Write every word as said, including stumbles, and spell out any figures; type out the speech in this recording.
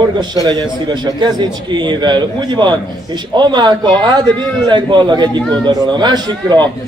Forgassa legyen szíves a kezecskéjével, úgy van, és amáka át billeg ballag egyik oldalról a másikra.